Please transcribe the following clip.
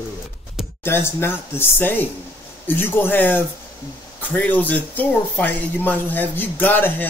That's not the same. If you're gonna have Kratos and Thor fighting, you might as well have, you gotta have.